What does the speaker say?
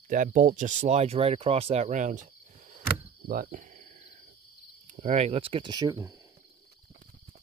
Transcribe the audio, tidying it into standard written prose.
That bolt just slides right across that round. But, all right, let's get to shooting.